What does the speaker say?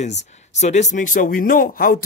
So let's make sure we know how to.